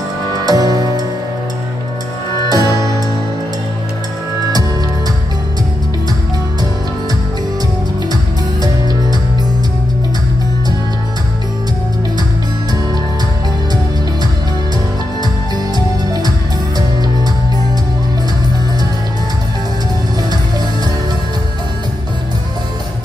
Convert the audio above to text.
(no speech)